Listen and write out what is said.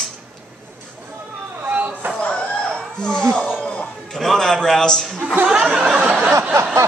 Come on, eyebrows.